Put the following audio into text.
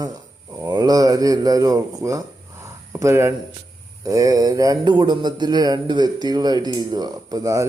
ഉള്ള കാര്യം എല്ലാവരും ഓർക്കുക. അപ്പം രണ്ട് കുടുംബത്തിലെ രണ്ട് വ്യക്തികളായിട്ട് ചെല്ലുക. അപ്പം 4.